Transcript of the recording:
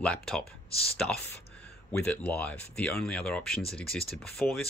Laptop stuff with it live. The only other options that existed before this